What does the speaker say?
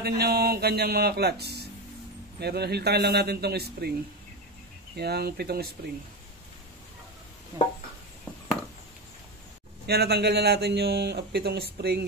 Natin yung kanyang mga clutch. Meron, hiltakin lang natin tong spring. Yung pitong spring. Oh. Yan, natanggal na natin yung pitong spring.